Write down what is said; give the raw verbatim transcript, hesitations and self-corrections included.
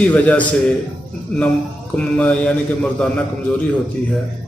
वजह से नम यानी कि मर्दाना कमज़ोरी होती है।